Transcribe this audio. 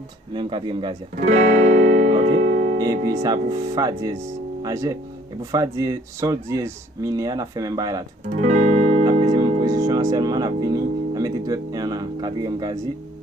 Menm katriyèm kazye a. Ok. Epi sa pou fa dyèz majè. E pou fa dyèz, sòl dyèz minè a, n ap fè menm bagay la tou. N ap peze menm pozisyon an sèlman, n ap vini, n ap mete dwèt 1 an nan katriyèm kazye.